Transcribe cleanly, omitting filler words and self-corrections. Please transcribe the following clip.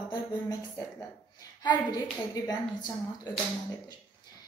Bərabər bölmək istədilər. Hər biri təqribən neçə manat ödəməlidir?